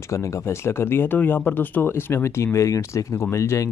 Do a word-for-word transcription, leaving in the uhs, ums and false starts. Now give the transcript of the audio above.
करने का फैसला कर दिया है। तो यहाँ पर दोस्तों इसमें हमें तीन वेरिएंट्स देखने को मिल जाएंगे।